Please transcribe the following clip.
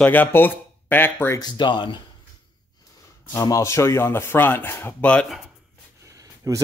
So I got both back brakes done. I'll show you on the front, but it was